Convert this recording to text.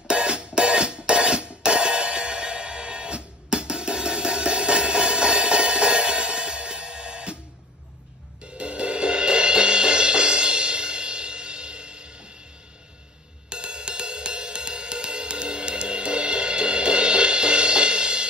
(no speech)